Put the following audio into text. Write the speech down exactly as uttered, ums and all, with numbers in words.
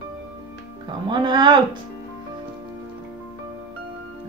Come on out.